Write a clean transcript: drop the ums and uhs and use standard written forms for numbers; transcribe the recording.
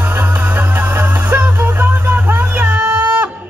祝福宫的朋友。